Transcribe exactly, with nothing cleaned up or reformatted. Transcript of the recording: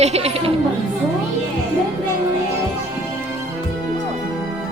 생방송.